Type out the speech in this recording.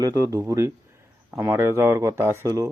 তো ধুবুরি আমারও যাওয়ার কথা আসলো।